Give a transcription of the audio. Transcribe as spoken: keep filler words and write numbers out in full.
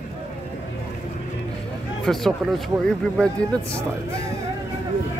في السوق الأسبوعي بمدينة سطات.